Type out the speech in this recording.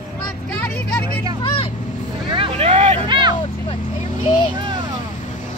Come on, Scotty, you gotta get in front. Now. Too much. Stay your feet.